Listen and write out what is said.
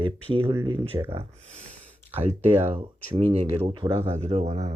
피 흘린 죄가 갈대아 주민에게로 돌아가기를 원하는.